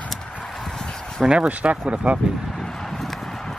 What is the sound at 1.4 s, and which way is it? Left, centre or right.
Speech, right.